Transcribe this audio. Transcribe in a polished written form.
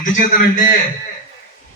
ఎందుచేతనంటే.